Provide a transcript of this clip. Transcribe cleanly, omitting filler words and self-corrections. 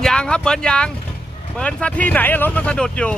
ยางครับ burn ยาง burn ซะที่ไหนรถมันสะดุดอยู่